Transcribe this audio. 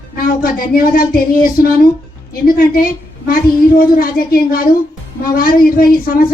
నా ఒక ధన్యవాదాలు తెలియజేస్తున్నాను. ఎందుకంటే మాది ఈ రోజు రాజకీయం కాదు. మా వారు 20 సంవత్సరాలు.